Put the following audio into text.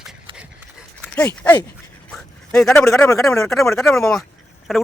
ஏய் ஏய் ஏய், கட்டப்படு கட்டப்படு கட்டப்படு கட்டப்படு கட்டப்படு மாமா. கட்ட.